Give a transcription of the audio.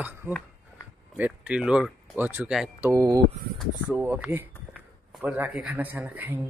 Battery load हो चुका है, तो सो अभी ऊपर जाके खाना शाना खाएंगे।